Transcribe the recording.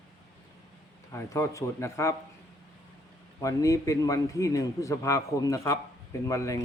ถ่ายทอดสดนะครับ วันนี้เป็นวันที่1 พฤษภาคมนะครับ เป็นวันแรง